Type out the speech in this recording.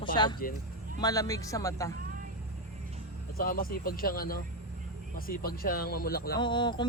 Siya. Pageant. Malamig sa mata. At saka masipag siyang ano, masipag siyang mamulaklak. Oo, kung